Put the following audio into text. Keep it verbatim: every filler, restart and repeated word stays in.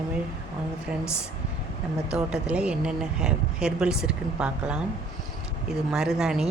தமிழ். வாங்க ஃப்ரெண்ட்ஸ், நம்ம தோட்டத்தில் என்னென்ன ஹெ ஹெர்பல்ஸ் இருக்குதுன்னு பார்க்கலாம். இது மருதாணி.